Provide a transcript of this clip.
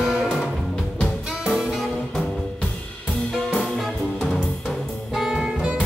(no speech)